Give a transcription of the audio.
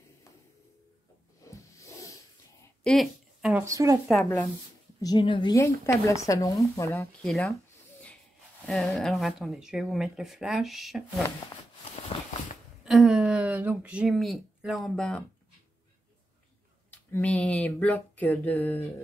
Et alors, sous la table, j'ai une vieille table à salon, voilà, qui est là. Alors, attendez, je vais vous mettre le flash. Voilà. Donc, j'ai mis là en bas mes blocs de